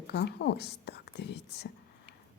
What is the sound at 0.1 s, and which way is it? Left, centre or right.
Speech, left.